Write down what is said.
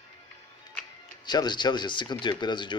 Çalışır çalışır, sıkıntı yok. Biraz önce